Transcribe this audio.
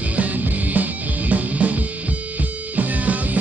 (no speech)